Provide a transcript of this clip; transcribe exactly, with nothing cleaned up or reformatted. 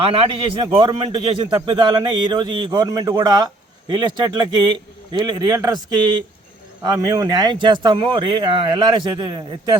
ఆనాటి చేసిన గవర్నమెంట్ చేసిన తప్పిదాలనే ఈరోజు ఈ గవర్నమెంట్ కూడా రియల్ ఎస్టేట్లకి, రియల్ రియల్టర్స్కి మేము న్యాయం చేస్తాము, రీ ఎల్ఆర్ఎస్ ఎత్తే.